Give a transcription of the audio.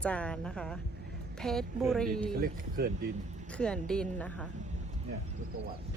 จารย์นะคะ เพชรบุรี เขาเรียกเขื่อนดิน เขื่อนดินนะคะ เนี่ยคือประวัติ